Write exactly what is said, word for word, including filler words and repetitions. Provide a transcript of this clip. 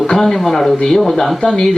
సుఖాన్ని ఇమ్మని అడగదు. ఏమొద్దు, అంతా నీదే.